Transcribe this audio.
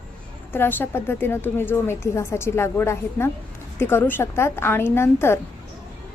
तर अशा पद्धतीनं तुम्ही जो मेथी घासाची लागवड आहेत ना ती करू शकतात. आणि नंतर.